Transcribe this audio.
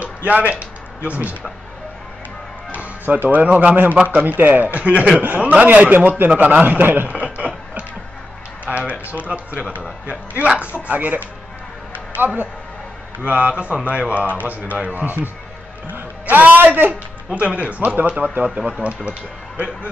やべ、様子見しちゃった。そうやって俺の画面ばっか見て、いやいや、そんな何相手持ってんのかなみたいな。あ、やべ、ショートカットすればよかったな。いや、うわ、くそ。あげる。あぶね。うわ、赤さんないわ、マジでないわ。あー、痛い。ほんとやめてよ。待って待って待って待って待って待って待って。え。